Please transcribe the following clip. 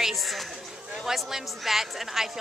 Race. It was Lim's bet, and I feel